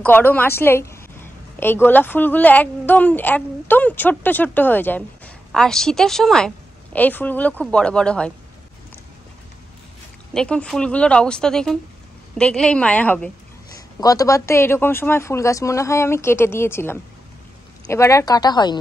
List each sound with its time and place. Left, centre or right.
0.0 s a woman's voice: centre
10.3 s a woman's voice: centre